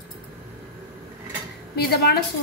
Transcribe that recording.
மிதமான